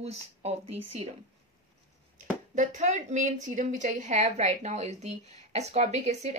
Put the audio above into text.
Use of the serum. The third main serum which I have right now is the ascorbic acid.